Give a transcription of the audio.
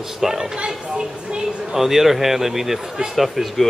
Style. On the other hand, I mean, if the stuff is good,